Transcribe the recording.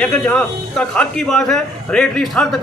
लेकिन जहाँ तक हक की बात है, रेट लिस्ट हर।